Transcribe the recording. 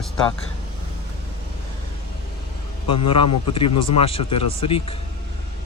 Ось так. Панораму потрібно змащувати раз в рік.